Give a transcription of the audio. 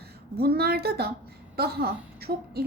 Bunlarda da daha çok.